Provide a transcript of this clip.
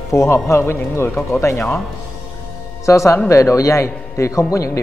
Phù hợp hơn với những người có cổ tay nhỏ. So sánh về độ dày thì không có những điểm.